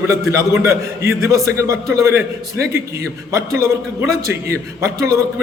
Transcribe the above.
വിടത്തില്ല. അതുകൊണ്ട് ഈ ദിവസങ്ങൾ മറ്റുള്ളവരെ സ്നേഹിക്കുകയും മറ്റുള്ളവർക്ക് ഗുണം ചെയ്യുകയും മറ്റുള്ളവർക്ക്.